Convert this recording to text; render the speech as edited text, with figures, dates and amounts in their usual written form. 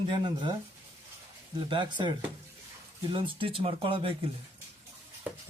ಏನಂದ್ರೆ ಇಲ್ಲಿ back side ಇಲ್ಲೊಂದು ಸ್ಟಿಚ್ ಮಾಡ್ಕೊಳ್ಳಬೇಕಿಲ್ಲಿ.